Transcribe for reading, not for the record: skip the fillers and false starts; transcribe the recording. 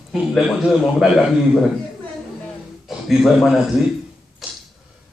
Lè Bondye renmen w, gen bagay li pa kite rive. Pi vrèman l antre.